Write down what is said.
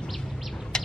(no speech)